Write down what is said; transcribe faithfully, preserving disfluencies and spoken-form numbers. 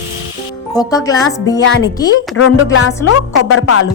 ఒక గ్లాస్ బియ్యానికి రెండు గ్లాసులు కొబ్బరి పాలు.